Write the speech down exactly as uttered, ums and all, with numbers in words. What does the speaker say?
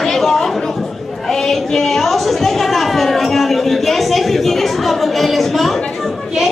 Ε, και όσες δεν κατάφεραν να κάνουν νίκες, έχει γυρίσει το αποτέλεσμα. Και